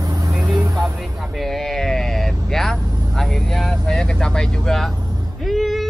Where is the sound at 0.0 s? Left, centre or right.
Right.